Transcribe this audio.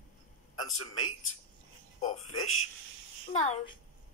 And some meat? Or fish? No.